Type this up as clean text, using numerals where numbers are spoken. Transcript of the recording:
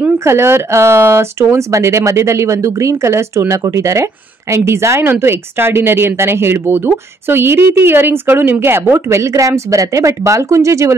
Colour stones ಬಂದಿದೆ, ಮಧ್ಯದಲ್ಲಿ ಒಂದು green colour stone ನ ಕೊಟ್ಟಿದ್ದಾರೆ. ಅಂಡ್ ಡಿಸೈನ್ ಅಂತೂ ಎಕ್ಸ್ಟ್ರಾರ್ಡಿನರಿ ಅಂತಾನೆ ಹೇಳ್ಬೋದು. ಸೊ ಈ ರೀತಿ ಇಯರಿಂಗ್ಸ್ ಗಳು ನಿಮ್ಗೆ ಅಬೌಟ್ 12 ಗ್ರಾಮ್ಸ್ ಬರುತ್ತೆ. ಬಟ್ ಬಾಲ್ಕುಂಜೆ.